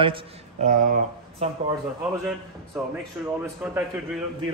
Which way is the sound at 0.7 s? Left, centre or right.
Right.